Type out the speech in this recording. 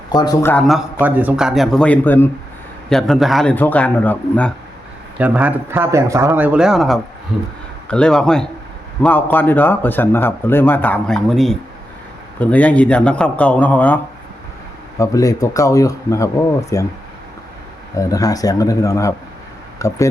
ก่อนสงกรานต์เนาะ ก่อนสิสงกรานต์ ย่านเพิ่นบ่เห็นเพิ่น ย่านเพิ่นไปหาเล่นสงกรานต์นั่นดอกนะ ย่านไปหาทาแป้งสาวทางใดบ่แล้วนะครับ ก็เลยว่า ห้วย มาเอาก่อนดีดอก ว่าซั่นนะครับ ก็เลยมาตามให้มื้อนี้ เพิ่นก็ยังยืนยันตามความเก่าเนาะครับเนาะ ว่าเป็นเลขตัวเก่าอยู่นะครับ โอ้ เสียง เดี๋ยวหาเสียงกันเด้อพี่น้องนะครับ ก็เป็